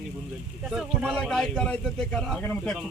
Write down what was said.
निघून जाईल. तर तुम्हाला काय करायचं ते करा.